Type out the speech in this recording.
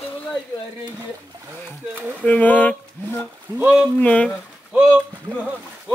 Ma.